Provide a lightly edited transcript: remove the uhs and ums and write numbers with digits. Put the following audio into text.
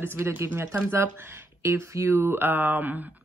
This video, give me a thumbs up. If you